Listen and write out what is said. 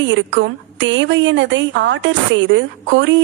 இருக்கும். தேவையானதை ஆர்டர் செய்து.